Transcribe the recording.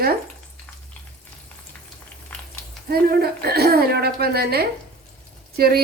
അതിനോടൊപ്പം തന്നെ ചെറിയ